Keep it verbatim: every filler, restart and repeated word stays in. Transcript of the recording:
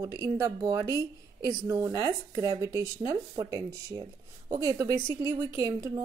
In the body is known as gravitational potential. Okay, so basically we came to know.